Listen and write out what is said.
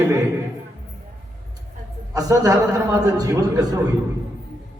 गेले. असं झालं तर माझं जीवन कसं होईल?